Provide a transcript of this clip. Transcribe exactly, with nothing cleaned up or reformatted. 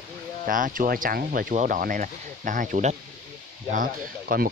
Đó, chú áo trắng và chú áo đỏ này là là hai chủ đất. Đó. Còn một.